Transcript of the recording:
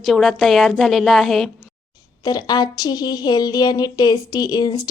चिवडा तयार झालेला आहे. तर आजची ही हेल्दी आणि टेस्टी.